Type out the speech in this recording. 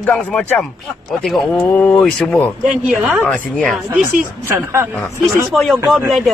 Pegang semacam. Oh, tengok. Oi, semua. Then here, ha? Ah, sini eh. This is for your gallbladder.